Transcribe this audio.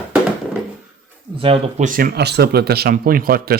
Зев, допустим, аж сиплете шампунь, хочете,